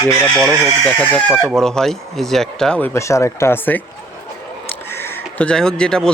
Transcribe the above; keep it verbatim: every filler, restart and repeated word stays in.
যে ওরা বড় হোক, দেখা যাক কত বড় হয়। এই যে একটা, ওই পাশে আর একটা আছে। তো যাই হোক, যেটা বল।